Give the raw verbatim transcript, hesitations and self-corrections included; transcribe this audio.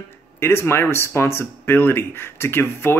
It is my responsibility to give voice.